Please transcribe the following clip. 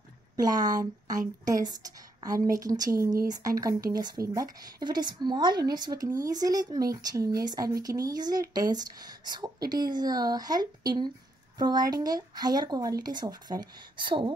plan and test and making changes and continuous feedback. If it is small units, we can easily make changes and we can easily test. So it is help in providing a higher quality software. So.